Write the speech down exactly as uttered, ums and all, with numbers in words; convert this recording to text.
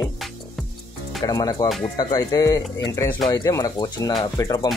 ఇక్కడ మనకు ఆ గుట్టకు అయితే ఎంట్రన్స్లో అయితే మనకు చిన్న పెట్రోల్ పంప్.